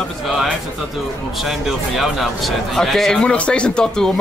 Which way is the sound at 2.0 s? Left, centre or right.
Centre.